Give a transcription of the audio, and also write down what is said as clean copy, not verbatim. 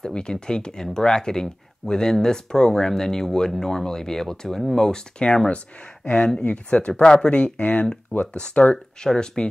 That we can take in bracketing within this program than you would normally be able to in most cameras. And you can set their property and what the start shutter speed,